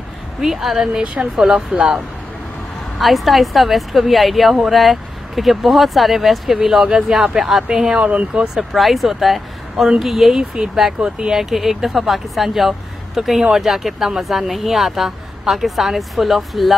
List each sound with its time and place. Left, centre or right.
0.4 s speech: centre
1.0 s speech: right
1.3 s speech: centre
3.0 s speech: centre
8.5 s speech: centre